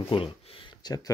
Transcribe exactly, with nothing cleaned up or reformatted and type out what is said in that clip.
Chapter.